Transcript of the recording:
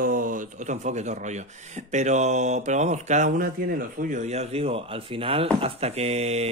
Otro enfoque, otro rollo. Pero vamos, cada una tiene lo suyo, ya os digo, al final, hasta que.